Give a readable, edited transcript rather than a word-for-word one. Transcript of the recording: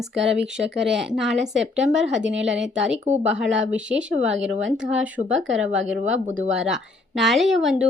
ನಮಸ್ಕಾರ ವೀಕ್ಷಕರೇ, ನಾಳೆ ಸೆಪ್ಟೆಂಬರ್ 17ನೇ ತಾರೀಕು ಬಹಳ ವಿಶೇಷವಾಗಿರುವಂತಹ ಶುಭಕರವಾಗಿರುವ ಬುಧವಾರ. ನಾಳೆಯ ಒಂದು